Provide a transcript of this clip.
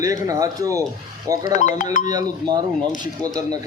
લેખને હાચો ઓકડા ન મેળવી આલું તો મારું નામ શીખવતર ન.